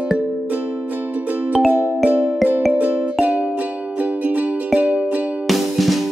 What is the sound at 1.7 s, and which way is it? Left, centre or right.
Music, right.